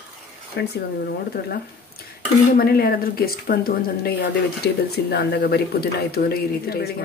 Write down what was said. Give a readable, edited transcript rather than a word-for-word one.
Friends, ಇವಾಗ ನೀವು ನೋಡಿದ್ರಲ್ಲ, ನಿಮಗೆ ಮನೇಲಿ ಯಾರಾದರೂ ಗೆಸ್ಟ್ ಬಂತು ಅಂತಂದರೆ ಯಾವುದೇ ವೆಜಿಟೇಬಲ್ಸ್ ಇಲ್ಲ ಅಂದಾಗ ಬರೀ ಪುದೀನ ಆಯಿತು ಅಂದರೆ ಈ ರೀತಿ ರೈಸ್.